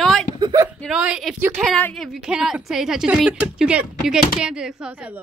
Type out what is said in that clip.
You know what? If you cannot pay attention to me, you get jammed in the closet. Hello.